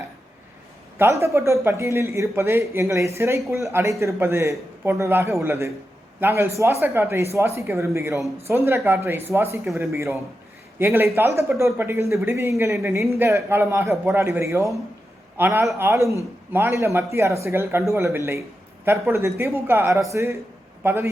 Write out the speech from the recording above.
தாழ்த்தப்பட்டோர் பட்டியலில் இருப்பது எங்களை சிறைக்குள் அடைத்திருப்பது போன்றதாக உள்ளது. நாங்கள் சுவாச காற்றை சுவாசிக்க விரும்புகிறோம். சுதந்திர காற்றை சுவாசிக்க விரும்புகிறோம். எங்களை தாழ்த்தப்பட்டோர் பட்டியலிருந்து விடுவியுங்கள் என்று நீண்ட காலமாக போராடி வருகிறோம். ஆனால் ஆளும் மாநில மத்திய அரசுகள் கண்டுகொள்ளவில்லை. தற்பொழுது திமுக அரசு பதவி.